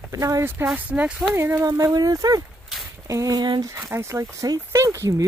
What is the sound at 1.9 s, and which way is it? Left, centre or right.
Speech, right.